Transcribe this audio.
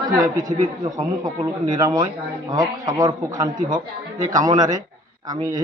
পৃথিৱীত সমূহ সকলো নিৰাময় হওক, চবৰ সুখ শান্তি হওক, এই কামনাৰে আমি।